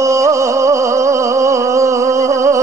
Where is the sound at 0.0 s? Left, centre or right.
Right.